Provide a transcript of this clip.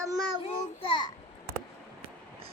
Mama buka.